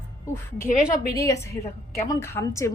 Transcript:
উফ, ঘেমে সব বেরিয়ে গেছে। দেখো কেমন ঘামছে।